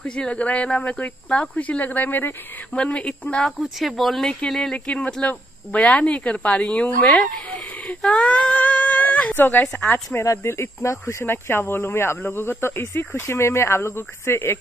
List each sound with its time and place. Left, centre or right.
0.0 s speech: centre
2.7 s speech: centre
3.6 s speech: centre
4.8 s speech: centre
10.2 s speech: left
11.2 s speech: left